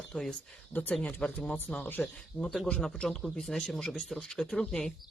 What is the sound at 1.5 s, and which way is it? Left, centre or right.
Speech, centre.